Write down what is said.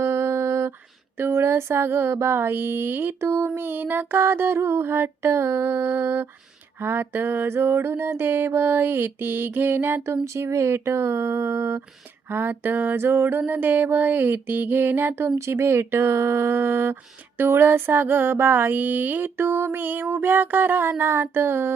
तुळसा ग बाई तुम्ही नका धरू हट्ट. हात जोडून देव येती घेण्या तुमची भेट. हात जोडून देव येती घेण्या तुमची भेट. तुळसा ग बाई तुम्ही उभ्या करा नात.